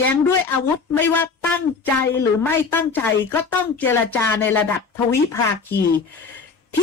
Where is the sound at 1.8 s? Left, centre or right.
Centre.